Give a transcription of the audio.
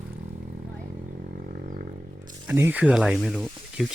อันนี้คืออะไรไม่รู้